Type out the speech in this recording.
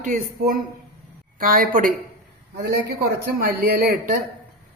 Teaspoon കായപ്പൊടി, അതിലേക്ക് കുറച്ച് മല്ലിയില ഇട്ട്.